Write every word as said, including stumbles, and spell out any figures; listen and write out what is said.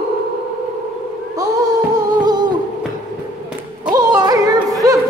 Oh, oh, I hear foot.